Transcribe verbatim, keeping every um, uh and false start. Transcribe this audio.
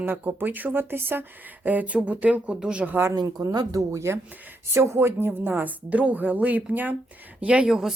Накопичуватися. Цю бутилку дуже гарненько надує. Сьогодні в нас друге липня. Я його